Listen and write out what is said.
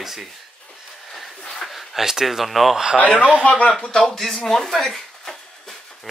See. I still don't know how. I don't know how I'm gonna put all this in one bag.